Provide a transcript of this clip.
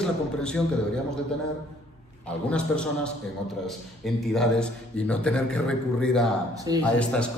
La comprensión que deberíamos de tener algunas personas en otras entidades y no tener que recurrir a estas.